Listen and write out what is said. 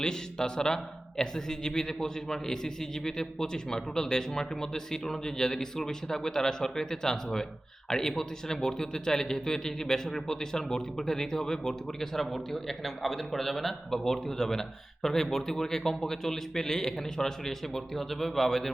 তাছাড়া SSC জিপিতে 25 mark, SSC জিপিতে 25 mark, total 150 মার্কের মধ্যে সিট অনুযায়ী যাদের স্কোর বেশি থাকবে তারা সরকারিতে চান্স পাবে। আর এই প্রতিষ্ঠানে ভর্তি হতে চাইলে, যেহেতু এটি একটি বেসরকারি প্রতিষ্ঠান, ভর্তি পরীক্ষা দিতে হবে। ভর্তি পরীক্ষা ছাড়া ভর্তি এখানে আবেদন করা যাবে না বা ভর্তি হওয়া যাবে না। সরকারি ভর্তি পরীক্ষায় কমপক্ষে 40 পেলেই এখানে সরাসরি এসে ভর্তি হওয়া যাবে বা আবেদন।